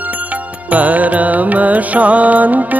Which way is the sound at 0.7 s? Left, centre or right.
Right.